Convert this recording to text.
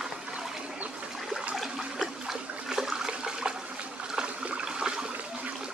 (no speech)